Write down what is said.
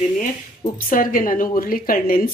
ಉಪ್ಸಾರಿಗೆ ನಾನು ಹುರುಳಿಕಾಳು.